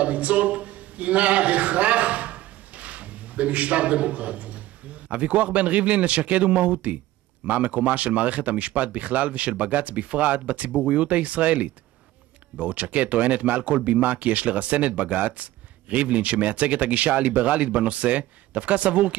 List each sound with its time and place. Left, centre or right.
0.0 s a man's voice: right